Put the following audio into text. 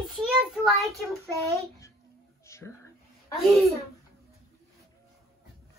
Here so I can play. Sure. Awesome.